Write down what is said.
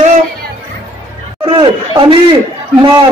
అని మా.